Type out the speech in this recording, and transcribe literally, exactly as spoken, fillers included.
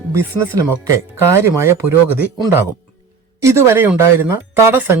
ബിസിനസ്സിനുമൊക്കെ കാര്യമായ പുരോഗതി ഉണ്ടാകും. ഇതുവരെ ഉണ്ടായിരുന്ന തടസ്സങ്ങൾ.